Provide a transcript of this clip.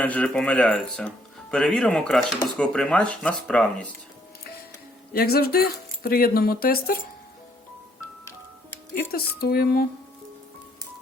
Менеджери помиляються. Перевіримо краще дископриймач на справність. Як завжди, приєднуємо тестер і тестуємо.